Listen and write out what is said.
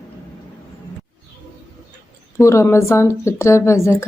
Bu Ramazan fitre ve zekat.